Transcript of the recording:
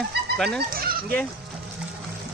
கண்ணு இங்கே.